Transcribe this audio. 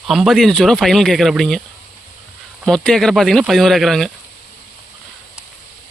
55 ரூபா ஃபைனல் கேட்குற அப்படிங்க. மொத்த ஏக்கரை பார்த்தீங்கன்னா 11 ஏக்கராங்க.